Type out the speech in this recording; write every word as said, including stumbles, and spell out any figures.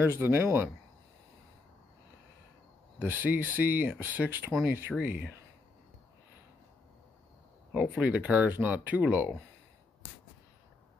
Here's the new one, the C C six twenty-three. Hopefully the car's not too low.